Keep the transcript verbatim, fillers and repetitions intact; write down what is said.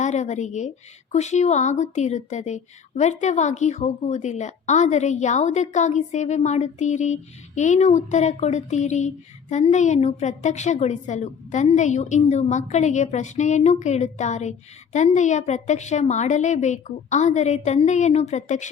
ರವರಿಗೆ ಖುಷಿಯೂ ಆಗುತ್ತಿರುತ್ತದೆ, ವ್ಯರ್ಥವಾಗಿ ಹೋಗುವುದಿಲ್ಲ. ಆದರೆ ಯಾವುದಕ್ಕಾಗಿ ಸೇವೆ ಮಾಡುತ್ತೀರಿ? ಏನು ಉತ್ತರ ಕೊಡುತ್ತೀರಿ? ತಂದೆಯನ್ನು ಪ್ರತ್ಯಕ್ಷಗೊಳಿಸಲು. ತಂದೆಯು ಇಂದು ಮಕ್ಕಳಿಗೆ ಪ್ರಶ್ನೆಯನ್ನು ಕೇಳುತ್ತಾರೆ. ತಂದೆಯ ಪ್ರತ್ಯಕ್ಷ ಮಾಡಲೇಬೇಕು. ಆದರೆ ತಂದೆಯನ್ನು ಪ್ರತ್ಯಕ್ಷ.